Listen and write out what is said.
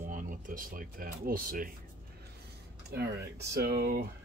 On with this like that. We'll see. All right, so.